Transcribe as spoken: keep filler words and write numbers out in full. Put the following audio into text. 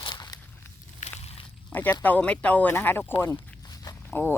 ว่าจะโตไม่โตนะคะ ทุกคน โอ้